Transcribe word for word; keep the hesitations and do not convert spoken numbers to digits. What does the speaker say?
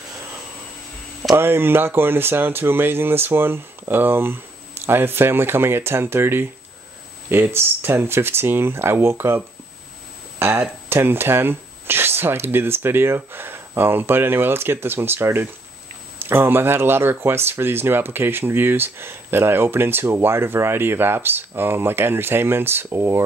I'm not going to sound too amazing this one. Um, I have family coming at ten thirty. It's ten fifteen. I woke up at ten ten just so I could do this video. Um, but anyway, let's get this one started. Um, I've had a lot of requests for these new application views that I open into a wider variety of apps, um, like entertainment or